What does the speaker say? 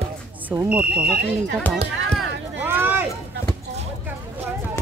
Số 1 của Võ Khắc Ninh phát bóng.